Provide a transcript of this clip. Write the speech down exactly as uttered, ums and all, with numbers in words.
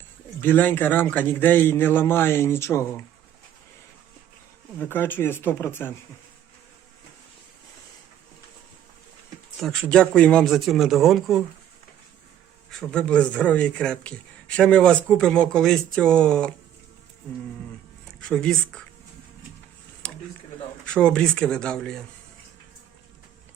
Біленька рамка, ніде її не ламає нічого. Викачує сто відсотків. Так що дякую вам за цю медогонку, щоб ви були здорові і крепкі. Ще ми вас купимо колись цього, м, що віск, Обрізки видав. що обрізки видавлює.